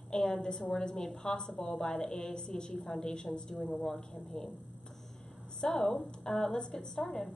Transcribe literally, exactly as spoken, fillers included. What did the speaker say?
And this award is made possible by the A A C H E Foundation's Doing a World campaign. So uh, let's get started.